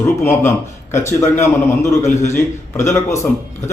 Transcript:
రూపుమాపుదాం. ఖచ్చితంగా మనం అందరూ కలిసి ప్రజల కోసం.